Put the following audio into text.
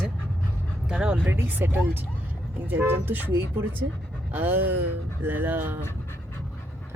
তারা already settled. এই যে একজন তো শুয়েই পড়েছে। লালা।